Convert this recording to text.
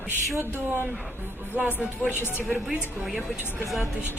Щодо власне творчості Вербицького, я хочу сказати,